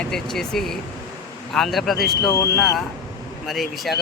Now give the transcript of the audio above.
అయితే వచ్చేసి ఆంధ్రప్రదేశ్లో ఉన్న మరి విశాఖ.